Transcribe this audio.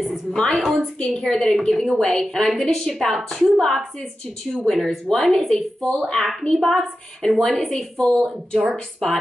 This is my own skincare that I'm giving away, and I'm gonna ship out 2 boxes to 2 winners. One is a full acne box and one is a full dark spot.